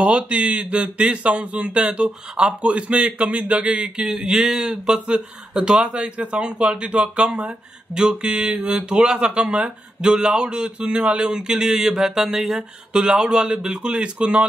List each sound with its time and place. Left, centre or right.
0.0 s speech: right
7.3 s speech: centre
11.2 s mantra: centre
12.9 s speech: right